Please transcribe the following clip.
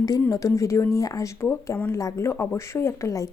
দিন নতুন ভিডিও নিয়ে আসবো। কেমন লাগলো অবশ্যই একটা লাইক।